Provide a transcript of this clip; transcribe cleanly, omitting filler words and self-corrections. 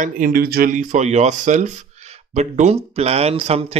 Individually for yourself, but don't plan something.